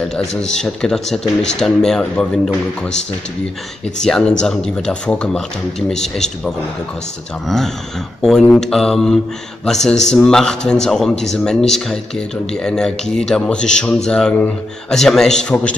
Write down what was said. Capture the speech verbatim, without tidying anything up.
Also ich hätte gedacht, es hätte mich dann mehr Überwindung gekostet, wie jetzt die anderen Sachen, die wir davor gemacht haben, die mich echt Überwindung gekostet haben. Ah, okay. Und ähm, was es macht, wenn es auch um diese Männlichkeit geht und die Energie, da muss ich schon sagen, also ich habe mir echt vorgestellt,